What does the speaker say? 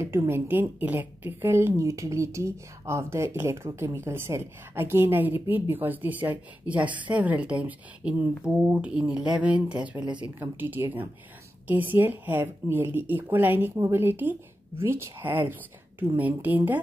To maintain electrical neutrality of the electrochemical cell. Again I repeat, because this is asked several times in board, in 11th as well as in competitive exam. KCl have nearly equal ionic mobility, which helps to maintain the